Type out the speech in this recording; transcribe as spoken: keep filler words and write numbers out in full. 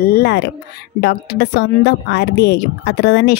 എല്ലാവരും ഡോക്ടറുടെ സ്വന്തം ആരതിയെയും അത്ര തന്നെ.